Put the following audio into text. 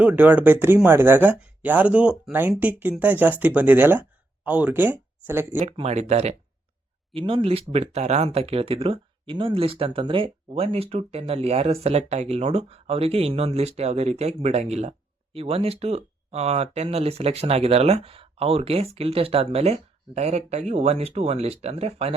Divide by 3 ಮಾಡಿದಾಗ ಯಾರ್ದು 90ಕ್ಕಿಂತ ಜಾಸ್ತಿ ಬಂದಿದೆಯಲ್ಲ, ಅವ್ರಿಗೆ ಸೆಲೆಕ್ಟ್ ಮಾಡಿದ್ದಾರೆ. ಇನ್ನೊಂದು ಲಿಸ್ಟ್ ಬಿಡ್ತಾರಾ ಅಂತ ಕೇಳ್ತಿದ್ರು. ಇನ್ನೊಂದು ಲಿಸ್ಟ್ ಅಂತಂದರೆ 1:10ರಲ್ಲಿ ಯಾರು ಸೆಲೆಕ್ಟ್ ಆಗಿಲ್ಲ ನೋಡು, ಅವರಿಗೆ ಇನ್ನೊಂದು ಲಿಸ್ಟ್ ಯಾವುದೇ ರೀತಿಯಾಗಿ ಬಿಡಂಗಿಲ್ಲ. ಈ 1:10ರಲ್ಲಿ ಸೆಲೆಕ್ಷನ್ ಆಗಿದಾರಲ್ಲ, ಅವ್ರಿಗೆ ಸ್ಕಿಲ್ ಟೆಸ್ಟ್ ಆದಮೇಲೆ ಡೈರೆಕ್ಟಾಗಿ 1:1 ಲಿಸ್ಟ್, ಅಂದರೆ ಫೈನಲ್.